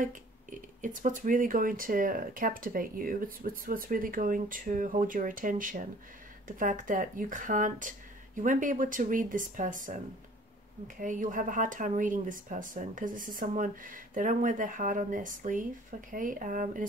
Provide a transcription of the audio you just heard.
Like it's what's really going to captivate you. It's what's really going to hold your attention. The fact that you won't be able to read this person. Okay, you'll have a hard time reading this person because this is someone, they don't wear their heart on their sleeve, okay? And